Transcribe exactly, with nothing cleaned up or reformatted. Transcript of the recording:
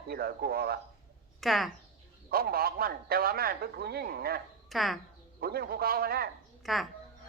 สี่ร้อยกว่าวะ ค่ะ ของบอกมัน แต่ว่ามันเป็นผู้หญิงนะ ค่ะ ผู้หญิงผู้เก่ามาแล้ว ค่ะ